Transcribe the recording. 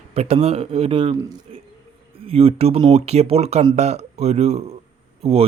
പെട്ടെന്ന് ഒരു യൂട്യൂബ് നോക്കിയപ്പോൾ കണ്ട ഒരു.